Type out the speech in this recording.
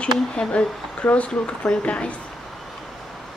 Have a close look for you guys.